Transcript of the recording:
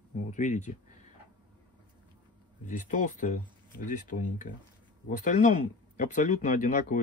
Вот видите, здесь толстая, здесь тоненькая. В остальном абсолютно одинаковые.